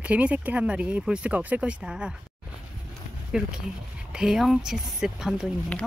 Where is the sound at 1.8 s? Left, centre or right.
Centre.